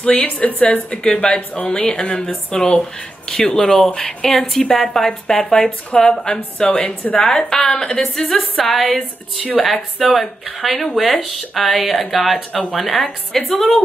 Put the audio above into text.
Sleeves, it says good vibes only, and then this little cute little anti-bad vibes, bad vibes club. I'm so into that. This is a size 2X though. I kind of wish I got a 1X. It's a little